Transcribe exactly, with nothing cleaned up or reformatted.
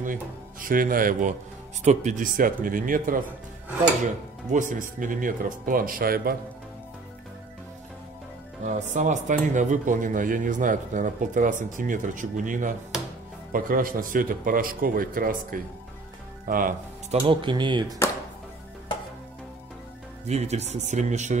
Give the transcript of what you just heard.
Ширина его сто пятьдесят миллиметров, также восемьдесят миллиметров планшайба. Сама станина выполнена, я не знаю, тут, наверное, полтора сантиметра чугунина. Покрашено все это порошковой краской. А станок имеет двигатель с